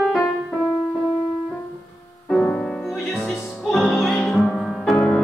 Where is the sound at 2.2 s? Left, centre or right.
Centre.